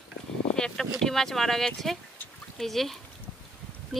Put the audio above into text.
একটা পুঁটি মাছ মারা গেছে, এই যে।